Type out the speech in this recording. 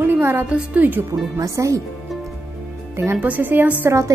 1570 Masehi. Dengan posisi yang strategis.